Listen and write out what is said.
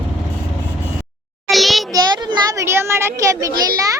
ಅಲ್ಲಿ ದೇವ್ರನ್ನ ವಿಡಿಯೋ ಮಾಡಕ್ಕೆ ಬಿಡ್ಲಿಲ್ಲ.